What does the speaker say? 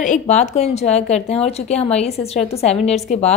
एक बात को एंजॉय करते हैं। और चूँकि हमारी सिस्टर तो 7 इयर्स के बाद।